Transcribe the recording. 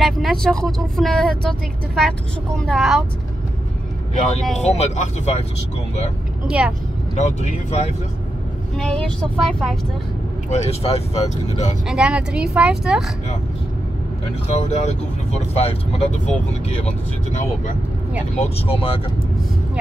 Blijf net zo goed oefenen tot ik de 50 seconden haalt. Ja, je begon met 58 seconden, hè? Ja. Nou 53. Nee, eerst al 55. Oh ja, eerst 55 inderdaad. En daarna 53. Ja. En nu gaan we dadelijk oefenen voor de 50, maar dat de volgende keer, want het zit er nou op, hè? Ja. De motor schoonmaken. Ja.